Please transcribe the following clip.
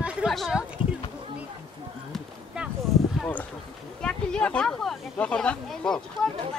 نخورد؟ نخورده؟ خب.